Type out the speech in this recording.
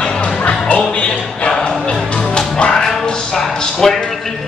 Oh, yeah, God, my side square.